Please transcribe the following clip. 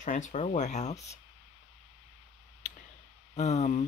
Transfer Warehouse.